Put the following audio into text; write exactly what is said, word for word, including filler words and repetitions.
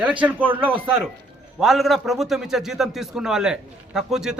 Election కోడ్లో వస్తారు. వాళ్ళు కూడా ప్రభుత్వం ఇచ్చే జీతం తీసుకున్న వాళ్ళే, తక్కువ జీతం.